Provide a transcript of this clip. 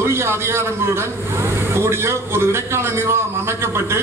உரிய அதிகாரங்களுடன் கூடிய ஒரு இடைக்கால நிர்வாகம் அமைக்கப்பட்டு.